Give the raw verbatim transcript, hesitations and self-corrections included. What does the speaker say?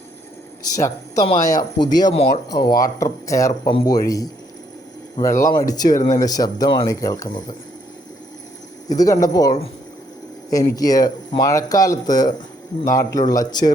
ശക്തമായ പുതിയ മോ water air pump വഴി വെള്ളം അടിച്ചു വരുന്നതിന്റെ ശബ്ദമാണ് ഈ കേൾക്കുന്നത്. ഇത് കണ്ടപ്പോൾ എനിക്ക് മഴക്കാലത്ത് നാട്ടിലുള്ള ചെറിയ.